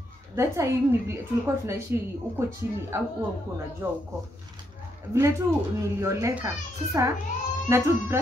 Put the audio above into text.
That time tulikuwa tunaishi huko chini au huko, unajua huko vile tu nilioleka sasa na toothbrush.